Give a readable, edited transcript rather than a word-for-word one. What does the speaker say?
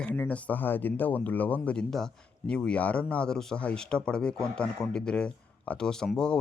ಹಣ್ಣಿನ ಸಹಾಯದಿಂದ, ಒಂದು ಲವಂಗದಿಂದ ನೀವು ಯಾರನ್ನಾದರೂ ಸಹ ಇಷ್ಟಪಡಬೇಕು ಅಂತ ಅಂದ್ಕೊಂಡಿದ್ದರೆ ಅಥವಾ ಸಂಭೋಗ.